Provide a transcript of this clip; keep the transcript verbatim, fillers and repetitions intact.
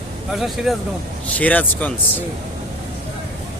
বাসা সিরাজগঞ্জ। সিরাজগঞ্জ।